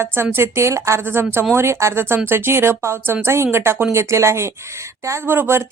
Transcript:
चमचे तेल, अर्धा चमचा मोहरी, अर्धा चमचा जिरं, पाव चमचा हिंग टाकून घेतलेला आहे. त्याचबरोबर.